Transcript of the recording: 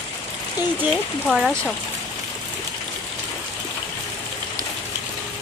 এই যে ভরা সব।